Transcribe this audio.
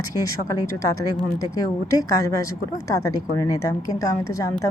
আজকে সকালে একটু তাড়াতাড়ি ঘুম থেকে উঠে কাজ বাজগুলো তাড়াতাড়ি করে নিতাম, কিন্তু আমি তো জানতাম।